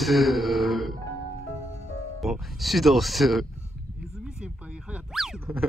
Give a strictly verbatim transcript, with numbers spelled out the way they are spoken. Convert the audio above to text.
指導する。ネズミ先輩流行ったけど。